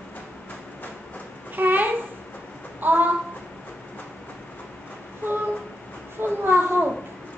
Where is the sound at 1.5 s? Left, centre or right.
Right.